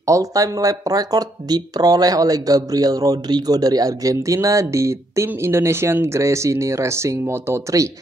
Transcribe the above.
All-time lap record diperoleh oleh Gabriel Rodrigo dari Argentina di tim Indonesian Gresini Racing Moto3.